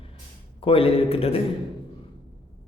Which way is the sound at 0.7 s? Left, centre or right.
Left.